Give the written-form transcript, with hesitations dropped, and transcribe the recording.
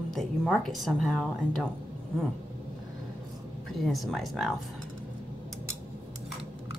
That you mark it somehow and don't put it in somebody's mouth.